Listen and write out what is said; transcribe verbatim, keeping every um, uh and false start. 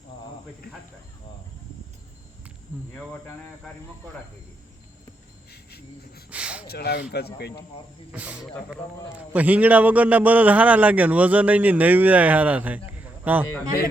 પછી ખાતા. એ વટાણે કારી મકોડા થઈ ગઈ. ચડાવીને પાછું કઈ. પણ હિંગડા વગરના બળદ સારા લાગે ને, વજન એની નવરાય સારા થાય. હા.